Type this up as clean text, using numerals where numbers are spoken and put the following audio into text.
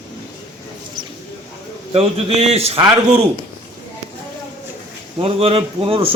কেউ যদি ষাঁড় গরু মনে করেন 1500।